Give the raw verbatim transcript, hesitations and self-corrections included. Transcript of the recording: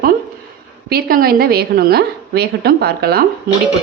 பீர்க்கங்காய் தான் வேகணுங்க. வேகட்டும், பார்க்கலாம். மூடி.